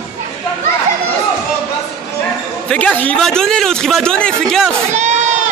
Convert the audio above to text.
Fais gaffe, il va donner l'autre, il va donner, fais gaffe.